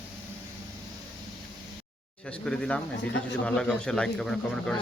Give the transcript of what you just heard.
শেষ করে দিলাম। ভিডিও যদি ভালো লাগে অবশ্যই লাইক করবেন, কমেন্ট করবেন।